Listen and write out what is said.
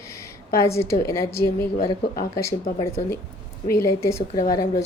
Positive energy మీ వరకు ఆకర్షింపబడుతుంది. వీలైతే శుక్రవారం రోజు.